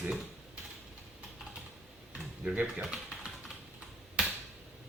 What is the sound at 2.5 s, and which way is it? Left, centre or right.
Speech, right.